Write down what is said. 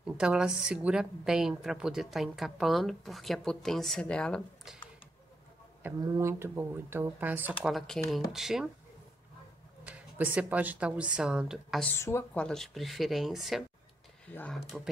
Então, ela segura bem pra poder tá encapando, porque a potência dela é muito boa. Então, eu passo a cola quente. Você pode tá usando a sua cola de preferência. E, ó, vou